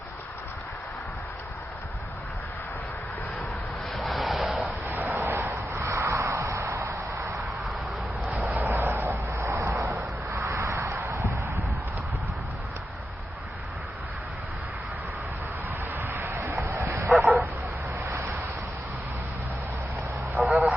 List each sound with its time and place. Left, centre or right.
3.9 s vehicle: centre
4.9 s vehicle: right
5.8 s vehicle: right
8.4 s vehicle: right
11.0 s a sound: right
16.0 s a sound: right
16.6 s bow-wow: right
17.1 s bow-wow: centre
18.1 s vehicle: right
20.4 s vehicle: centre